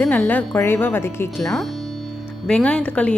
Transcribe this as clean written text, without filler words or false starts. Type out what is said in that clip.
நல்லா குழைவாக வதக்கிக்கலாம். வெங்காயம் தக்காளி.